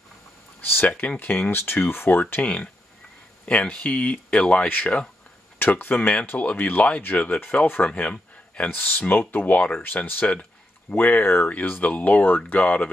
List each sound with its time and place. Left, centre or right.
0.6 s speech: left
1.3 s speech: left
2.4 s speech: left
8.6 s speech: left